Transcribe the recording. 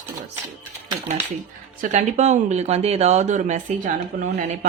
Message. So கண்டிப்பாக உங்களுக்கு வந்து ஏதாவது ஒரு மெசேஜ் அனுப்பணும்னு நினைப்பாங்க.